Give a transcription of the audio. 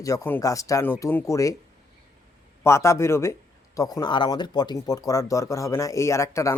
যখন গাছটা নতুন করে পাতা বেরোবে তখন আর আমাদের পটিং পট করার দরকার হবে না। এই আর একটা।